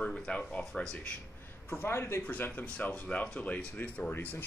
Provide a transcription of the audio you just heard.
Without authorization, provided they present themselves without delay to the authorities and